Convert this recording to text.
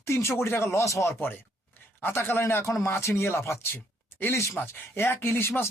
300 কোটি টাকা লস হওয়ার পরে আতাকালানিরা এখন মাছ নিয়ে লাফাচ্ছে, ইলিশ মাছ। এক ইলিশ মাছ।